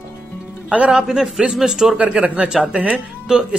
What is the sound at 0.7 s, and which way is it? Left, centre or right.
Speech, right.